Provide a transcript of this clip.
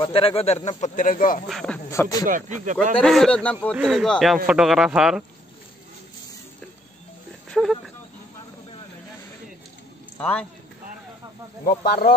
Poterago darna poterago. Poterago darna poterago. Yang photographer. Hai. Bo paro.